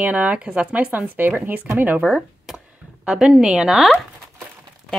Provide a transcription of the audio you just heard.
Because that's my son's favorite and he's coming over. A banana.